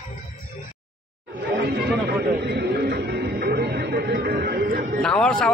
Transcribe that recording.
ডাঙৰ।